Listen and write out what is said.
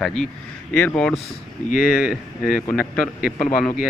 है जी। एयरपॉड्स ये connector Apple वालों की है।